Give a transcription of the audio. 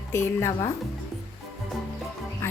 तेल लावा.